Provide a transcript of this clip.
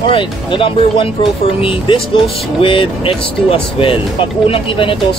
Alright, the number one pro for me, this goes with X2 as well. Pag unang kita nyo to,